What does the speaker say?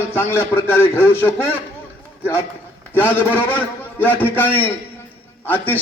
चांगल्या प्रकारे घेऊ शकू. त्याचबरोबर या ठिकाणी अतिशय.